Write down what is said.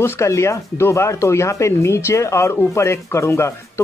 Use कर लिया दो बार, तो यहाँ पे नीचे और ऊपर एक करूंगा। तो।